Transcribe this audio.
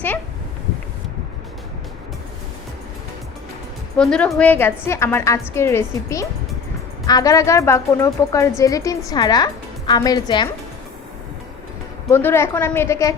বন্ধুরা, হয়ে গেছে আমার আজকের recipe agar agar বা কোনো প্রকার জেলেটিন ছাড়া আমের জ্যাম। বন্ধুরা, এখন আমি এটাকে।